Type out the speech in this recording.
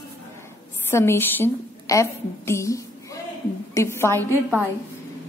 Summation FD divided by